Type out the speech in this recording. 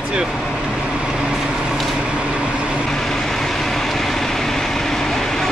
Too.